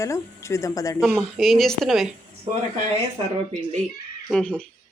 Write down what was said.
చూద్దాం పదండి. అమ్మ, ఏం చేస్తున్నావే? సోరకాయ సర్వపిండి.